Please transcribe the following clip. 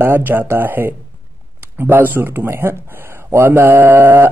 जाता है। बाज़ सूरतों में है। वमा।